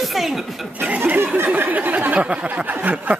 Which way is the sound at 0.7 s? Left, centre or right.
Right.